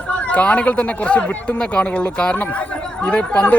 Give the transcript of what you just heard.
കാണികൾ തന്നെ കുറച്ച് വിട്ടുന്ന കാണുകയുള്ളൂ. കാരണം ഇത് പന്ത്.